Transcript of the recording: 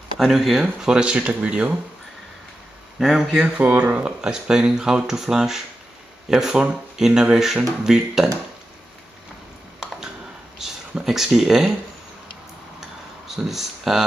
Anu here for HDTech video. Now I'm here for explaining how to flash F1 Innovation V10. It's from XDA. So this